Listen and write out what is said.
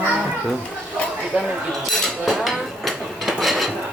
이거는 육즙이고요.